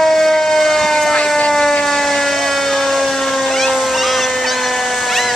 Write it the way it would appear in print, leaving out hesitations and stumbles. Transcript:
He's probably deaf. He can't hear me.